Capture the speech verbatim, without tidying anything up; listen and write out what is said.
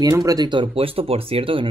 Tiene un protector puesto, por cierto, que no